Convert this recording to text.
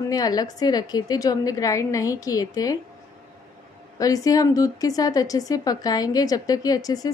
हमने अलग से रखे थे, जो हमने ग्राइंड नहीं किए थे। और इसे हम दूध के साथ अच्छे से पकाएंगे जब तक ये अच्छे से